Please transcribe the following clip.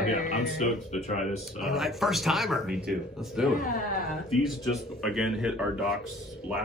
Yeah, I'm stoked to try this. All right, first timer. Me too. Let's do it. Yeah. These just, again, hit our docks last.